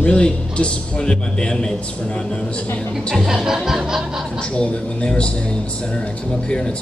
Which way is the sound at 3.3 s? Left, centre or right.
Centre.